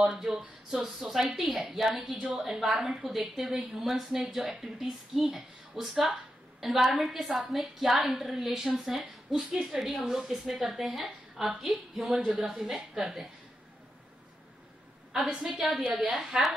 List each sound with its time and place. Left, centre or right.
0.0 s speech: centre
15.2 s speech: centre